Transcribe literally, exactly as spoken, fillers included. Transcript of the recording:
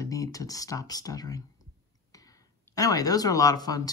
I need to stop stuttering. Anyway, those are a lot of fun too.